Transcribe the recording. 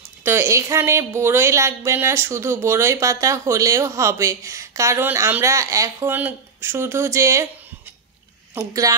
তো এখানে বড়ই লাগবে না, শুধু বড়ই পাতা হলেও হবে, কারণ আমরা এখন শুধু যে গ্রাম।